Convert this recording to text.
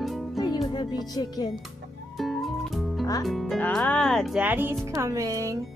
Are you happy chicken? Daddy's coming.